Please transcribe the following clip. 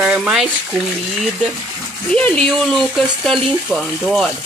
Mais comida. E ali o Lucas tá limpando, olha.